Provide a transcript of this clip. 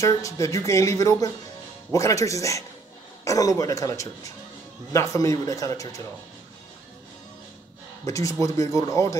Church that you can't leave it open? What kind of church is that? I don't know about that kind of church. Not familiar with that kind of church at all. But you're supposed to be able to go to the altar.